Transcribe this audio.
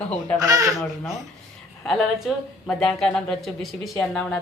ಊಟ ಮಾಡಕ್ಕೆ ನೋಡ್ರಿ ನಾವು. ಅಲ್ಲ ರಚ್ಚು, ಮಧ್ಯಾಹ್ನಕ್ಕೆ ನಮ್ಮ ರಚ್ಚು ಬಿಸಿ ಬಿಸಿ ಅನ್ನ ಉಣ.